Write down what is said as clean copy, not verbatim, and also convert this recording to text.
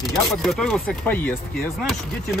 Я подготовился к поездке. Я знаю, что дети